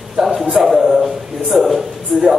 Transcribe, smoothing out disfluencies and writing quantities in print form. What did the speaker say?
将图上的颜色资料。